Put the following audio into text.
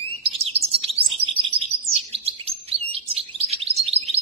(no speech)